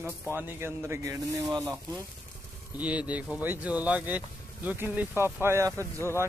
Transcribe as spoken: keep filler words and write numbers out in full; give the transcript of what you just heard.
मैं पानी के अंदर गिरने वाला हूँ। ये देखो भाई झोला के जो कि लिफाफा या फिर झोला।